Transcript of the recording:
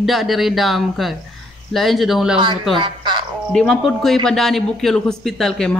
Da diri dam kay lain jud akong lawas mo to. Di man pod ko ipadani Bukyol og hospital kay.